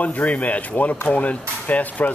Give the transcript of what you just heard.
One dream match, one opponent, past, present.